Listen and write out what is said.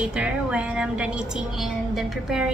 Later, when I'm done eating and then preparing.